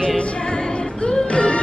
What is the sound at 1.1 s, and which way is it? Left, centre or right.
Music, left.